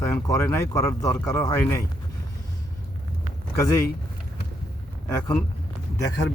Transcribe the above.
করে নাই, করার দরকারও হয় নাই। কাজেই এখন দেখার।